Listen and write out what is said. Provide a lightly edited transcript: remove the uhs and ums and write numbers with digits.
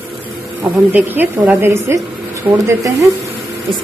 अब हम देखिए थोड़ा देर इसे छोड़ देते हैं।